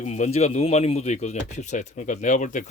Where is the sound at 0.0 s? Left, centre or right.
Left.